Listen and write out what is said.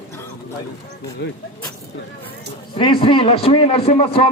Shri Shri Lakshmi Narasimhaswamy.